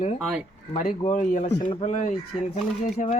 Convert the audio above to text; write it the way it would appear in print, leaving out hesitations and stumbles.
మరి ఇలా చిన్నపిల్ల చిన్న చిన్న చేసావా?